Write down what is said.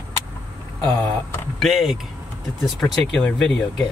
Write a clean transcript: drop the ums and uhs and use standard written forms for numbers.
big that this particular video gets.